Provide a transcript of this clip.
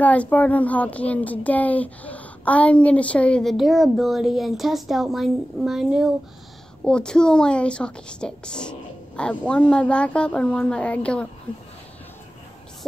Guys, Bardon Hockey, and today I'm going to show you the durability and test out my new, well, two of my ice hockey sticks. I have one my backup and one my regular one.